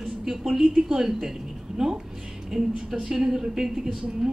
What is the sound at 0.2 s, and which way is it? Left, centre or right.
A woman's voice, centre.